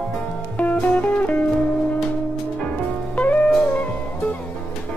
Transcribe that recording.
(no speech)